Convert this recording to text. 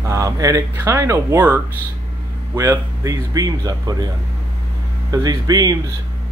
And it kind of works with these beams I put in, because these beams